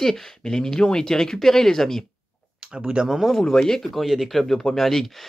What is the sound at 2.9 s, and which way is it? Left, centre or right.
Speech, centre.